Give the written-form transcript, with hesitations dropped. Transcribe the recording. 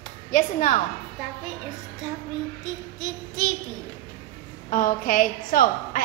Yes or no? Stuffy is stuffy, D D D B. Okay, so I